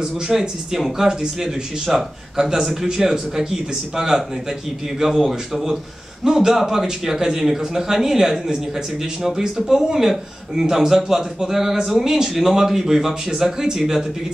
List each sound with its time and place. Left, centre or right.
0.0 s speech: centre
1.0 s speech: centre
9.7 s speech: centre